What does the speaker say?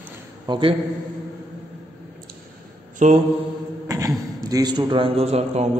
Okay, so these two triangles are congruent.